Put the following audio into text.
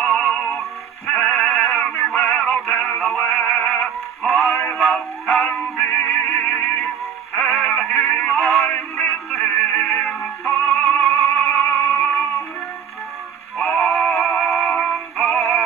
Tell me where, oh Delaware, my love can be. Tell him I miss him so. On the